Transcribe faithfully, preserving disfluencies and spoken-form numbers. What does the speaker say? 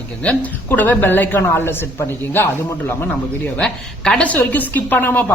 பண்ணிக்கோங்க. கூடவே bell icon ஆல்ல set பண்ணிக்கோங்க. அது மட்டும் இல்லாம நம்ம வீடியோவை கடைசி வரைக்கும் ஸ்கிப் பண்ணாம.